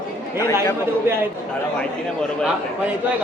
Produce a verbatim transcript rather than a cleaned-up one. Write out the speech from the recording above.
हे लाईन मध्ये उभे आहेत. मला माहिती नाही बरोबर. हा, पण येतोय.